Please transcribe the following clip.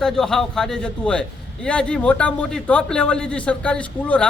જો હાવ ખાડે જતું હોય, અહીંયા જે મોટામાં મોટી ટોપ લેવલની જે સરકારી સ્કૂલો.